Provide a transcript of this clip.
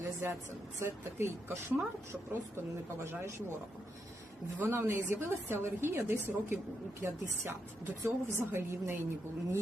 Зв'язяться. Це такий кошмар, що просто не побажаєш ворогу. Вона в неї з'явилася алергія десь років у 50. До цього взагалі в неї не було.